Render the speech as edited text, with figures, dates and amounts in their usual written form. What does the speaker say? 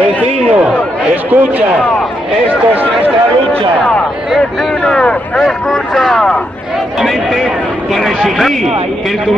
Vecino, escucha, esto es nuestra lucha. Vecino, escucha. Para exigir que el